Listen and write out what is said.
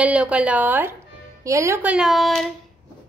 Yellow color, yellow color.